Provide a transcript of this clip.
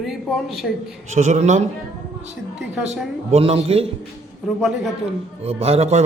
রিপন শেখ। শ্বশুরের নাম? সিদ্দিক হোসেন। বোন নাম কি? রূপালী খাতুন। ও ভাইরা কয়?